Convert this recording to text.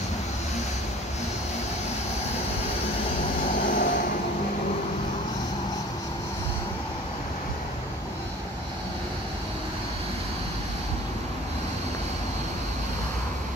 (no speech)